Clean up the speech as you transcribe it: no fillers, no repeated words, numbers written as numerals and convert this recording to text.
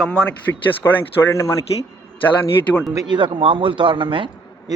గుమ్మానికి ఫిట్ చేసుకోవడానికి చూడండి, మనకి చాలా నీట్గా ఉంటుంది. ఇది ఒక మామూలు తోరణమే.